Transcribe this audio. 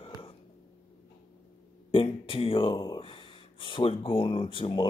ఎన్టీఆర్ స్వర్గం నుంచి.